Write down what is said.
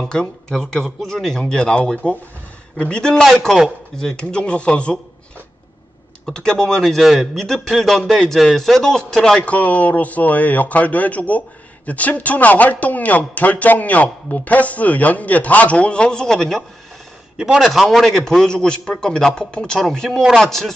만큼 계속해서 꾸준히 경기에 나오고 있고, 그리고 미들라이커 이제 김종석 선수, 어떻게 보면 이제 미드필더인데 이제 섀도우 스트라이커로서의 역할도 해주고, 이제 침투나 활동력, 결정력, 뭐 패스, 연계 다 좋은 선수거든요. 이번에 강원에게 보여주고 싶을 겁니다. 폭풍처럼 휘몰아칠.